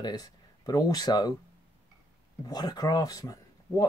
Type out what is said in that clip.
Is, but also, what a craftsman. What